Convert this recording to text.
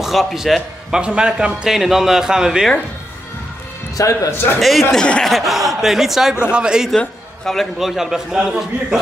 Grapjes, hè. Maar we zijn bijna klaar met trainen en dan gaan we weer... Zuipen. Eten. Nee, niet zuipen, dan gaan we eten. Gaan we lekker een broodje halen bij Gemon. Nog